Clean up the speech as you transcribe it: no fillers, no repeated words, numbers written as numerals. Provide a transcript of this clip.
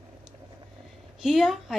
Here I